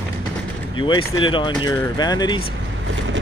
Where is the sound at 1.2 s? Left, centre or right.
Centre.